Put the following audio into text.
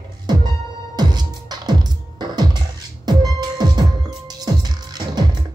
(no speech)